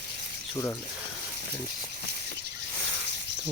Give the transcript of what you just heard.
చూడండి ఫ్రెండ్స్.